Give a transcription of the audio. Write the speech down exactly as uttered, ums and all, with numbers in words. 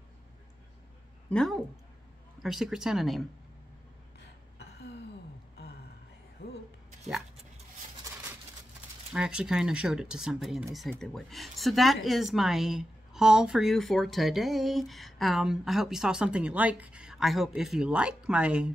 No. Our Secret Santa name. Oh, I hope. Yeah. I actually kind of showed it to somebody and they said they would. So that Okay. is my haul for you for today. Um, I hope you saw something you like. I hope if you like my